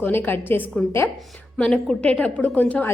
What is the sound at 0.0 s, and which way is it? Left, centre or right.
A woman's voice, left.